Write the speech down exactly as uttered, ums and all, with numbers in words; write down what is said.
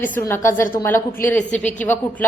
विसरू नका. जर तुम्हाला कुठली रेसिपी किंवा कुठला.